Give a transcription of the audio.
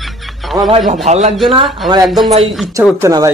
আমার ভাই ভালো লাগছে না, আমার একদম ভাই ইচ্ছা করছে না ভাই।